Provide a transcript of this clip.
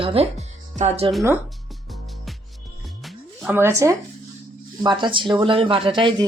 হবে, তার জন্য আমার কাছে বাটা ছিল বলে আমি বাটাটাই দিয়ে।